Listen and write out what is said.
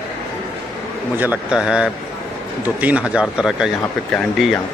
मुझे लगता है 2-3 हज़ार तरह का यहाँ पे कैंडी यहाँ।